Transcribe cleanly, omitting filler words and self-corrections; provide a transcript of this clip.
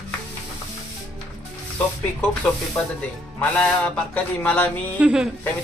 सोपी, खूप सोपी पद्धत आहे. मला कधी मला मी कमीत.